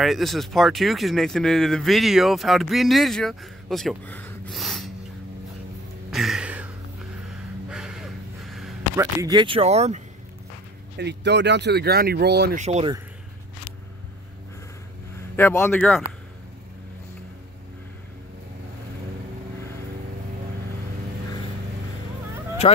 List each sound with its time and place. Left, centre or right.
0.0 s speech: centre
6.0 s music: centre
7.7 s a sound: centre
8.9 s speech: centre
11.0 s speech: right
12.6 s speech: right
15.3 s speech: centre